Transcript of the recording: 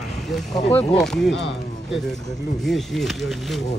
Какой блок? Есть, есть.